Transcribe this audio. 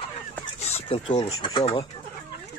Sıkıntı oluşmuş ama.